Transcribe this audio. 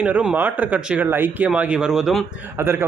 மாற்று கட்சிகள் ஐக்கியமாகி வருவதும் அதற்கு.